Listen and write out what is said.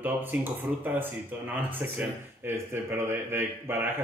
Top 5 frutas y todo. No, no se crean. Pero de barajas.